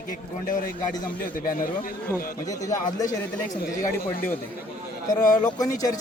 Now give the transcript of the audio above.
एक गोंड्यावर एक गाडी जमली होती बॅनरवर, म्हणजे त्याच्या आदल्या शर्यतीला एक संख्येची गाडी पडली होती, तर लोकांनी चर्चा.